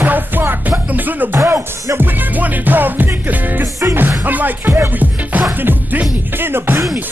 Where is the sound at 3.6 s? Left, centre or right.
Right.